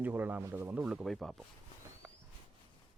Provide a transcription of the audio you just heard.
கொள்ளலாம்ன்றதை வந்து உள்ளுக்கு போய் பார்ப்போம்.